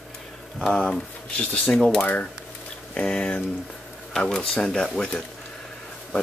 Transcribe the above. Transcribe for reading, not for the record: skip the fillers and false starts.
It's just a single wire, and I will send that with it. But